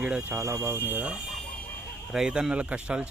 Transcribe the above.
కూడా చాలా బాగుంది కదా. రైతన్నల కష్టాలు.